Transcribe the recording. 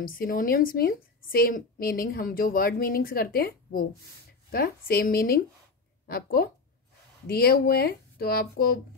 Synonyms means same meaning, हम जो word meanings करते हैं वो का सेम मीनिंग आपको दिए हुए हैं, तो आपको।